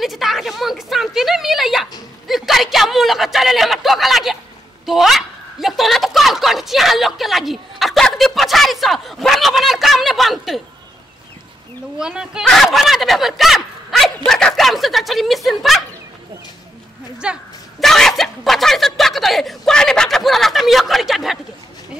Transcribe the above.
छी त अहाँ के मन के शांति नहीं मिलैया। ई कर के मुंह लगा चले ले हमर टोका लागे तो एक तो ना तो कल कंठ छी अहाँ लोग के लागी आ टोक दी पछाड़ी से बनल बनल काम नहीं बनते। ओना के अहाँ बना देबै हमर काम। आई बड़का काम से जा छली मशीन पर जा जाओ ऐसे पछाड़ी से टोक दे कोई नहीं भेटले पूरा रास्ता में यो कर के भेट गेल।